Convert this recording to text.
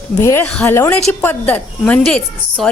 भेळ हलवण्याची पद्धत म्हणजेच सॉरी.